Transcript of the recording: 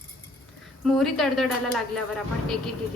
मोहरी तडतडायला लागल्यावर आपण एक एक एक.